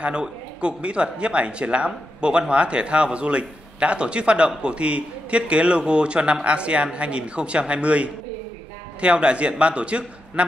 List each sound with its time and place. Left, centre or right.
0.0 s a man's voice: right